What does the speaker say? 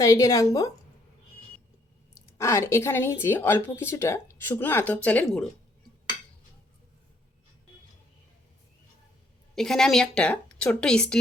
সাইডে রাখবো। আর এখানে নিয়েছি অল্প কিছুটা শুকনো আতপ চালের গুঁড়ো। এখানে আমি একটা ছোট্ট স্টিল।